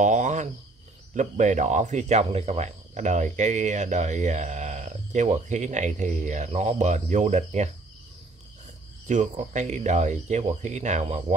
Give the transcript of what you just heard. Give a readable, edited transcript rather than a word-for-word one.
Có lớp bê đỏ phía trong đây các bạn. Cái đời chế hòa khí này thì nó bền vô địch nha. Chưa có cái đời chế hòa khí nào mà qua.